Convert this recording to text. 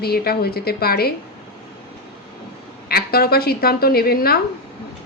বিয়েটা হয়ে যেতে পারে। একতরফা সিদ্ধান্ত নেবেন না।